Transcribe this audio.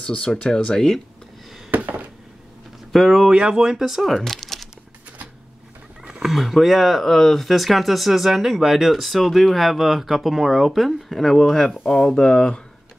Sus sorteos ahí. Pero ya voy a empezar. But yeah, this contest is ending, but I still do have a couple more open, and I will have all the